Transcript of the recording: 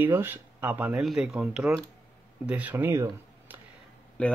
Iros a panel de control de sonido. Le